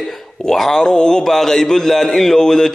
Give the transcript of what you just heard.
Waxaanu ugu baaqay Puntland in loo wada.